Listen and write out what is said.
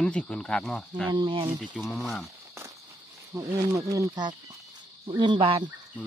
มันสิขึ้นคักเนาะ แม่น แม่น มีแต่จุ่มงาม ๆ มื้ออื่น มื้ออื่นคัก มื้ออื่นบาน มื้อ